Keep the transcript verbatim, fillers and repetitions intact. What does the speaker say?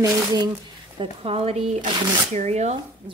Amazing. The quality of the material is